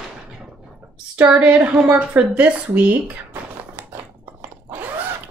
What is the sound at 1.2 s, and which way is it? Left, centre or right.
Speech, right.